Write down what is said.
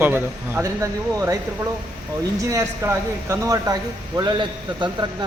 ಅದರಿಂದ ನೀವು ರೈತರುಗಳು ಇಂಜಿನಿಯರ್ಸ್ಗಳಾಗಿ ಕನ್ವರ್ಟ್ ಆಗಿ ಒಳ್ಳೊಳ್ಳೆ ತಂತ್ರಜ್ಞಾನ.